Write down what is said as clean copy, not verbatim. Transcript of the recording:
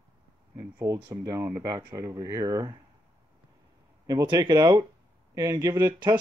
And fold some down on the backside over here. And we'll take it out and give it a test.